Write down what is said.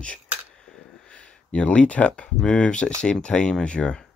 Your lead hip moves at the same time as your